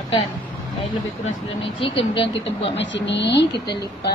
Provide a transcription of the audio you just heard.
Kan? Lebih kurang 9 inci. Kemudian kita buat macam ni, kita lipat.